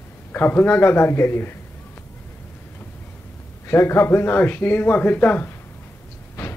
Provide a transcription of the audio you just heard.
Kapına kadar gelir. Sen kapını açtığın vakitte.